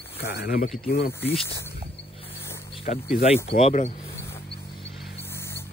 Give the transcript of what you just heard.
Caramba, aqui tem uma pista. Arriscado pisar em cobra.